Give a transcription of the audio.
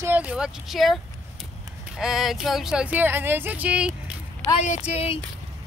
Chair, the electric chair. And Smelly Michelle's here, and there's Itchy. Hi, Itchy.